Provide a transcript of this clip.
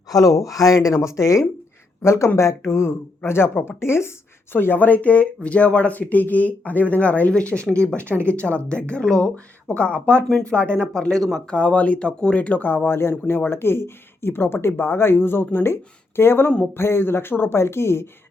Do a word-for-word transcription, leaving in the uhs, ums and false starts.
Hello hi అండి నమస్తే welcome back to Raza Properties. So ఎవరైతే విజయవాడ సిటీకి, అదేవిధంగా రైల్వే స్టేషన్కి, బస్ స్టాండ్కి చాలా దగ్గరలో ఒక అపార్ట్మెంట్ ఫ్లాట్ అయినా పర్లేదు, మాకు కావాలి, తక్కువ రేట్లో కావాలి అనుకునే వాళ్ళకి ఈ ప్రాపర్టీ బాగా యూజ్ అవుతుందండి. కేవలం ముప్పై ఐదు లక్షల రూపాయలకి.